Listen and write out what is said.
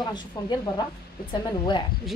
غنشوفهم ديال برا والثمن واعر.